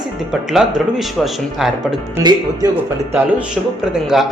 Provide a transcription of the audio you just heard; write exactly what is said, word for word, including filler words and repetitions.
సిద్ధి పట్ల దృఢ విశ్వాసం ఏర్పడుతుంది. ఉద్యోగ ఫలితాలు శుభప్రదంగా.